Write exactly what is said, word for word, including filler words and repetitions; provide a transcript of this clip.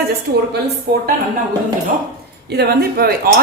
Just ஒரு pulse போட்டால் நல்லா உதிர்ந்துடும். இதை வந்து இப்போ.